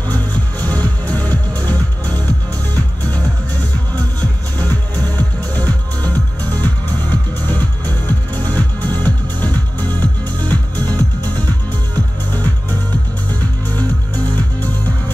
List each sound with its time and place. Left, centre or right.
0.6 s music: centre
3.9 s music: left